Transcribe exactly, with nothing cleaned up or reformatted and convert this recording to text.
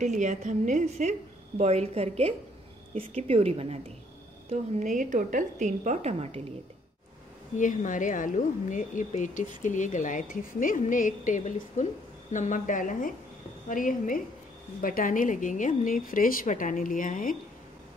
लिया था हमने, इसे बॉईल करके इसकी प्यूरी बना दी। तो हमने ये टोटल तीन पाव टमाटर लिए थे। ये हमारे आलू हमने ये पेटिस के लिए गलाए थे। इसमें हमने एक टेबल स्पून नमक डाला है और ये हमें बटाने लगेंगे। हमने फ्रेश बटाने लिया है।